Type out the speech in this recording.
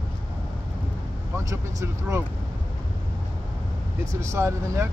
Punch up into the throat. Hit to the side of the neck.